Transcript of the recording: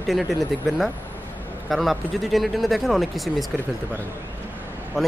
টেনে টেনে দেখবেন না, কারণ আপনি যদি টেনে টেনে দেখেন অনেক কিছু মিস করে ফেলতে পারেন। অনেক।